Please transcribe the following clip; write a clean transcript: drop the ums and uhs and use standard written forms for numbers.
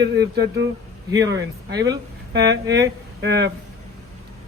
Irritated to heroines. I will.